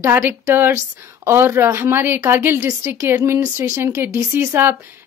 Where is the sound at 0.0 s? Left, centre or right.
Right.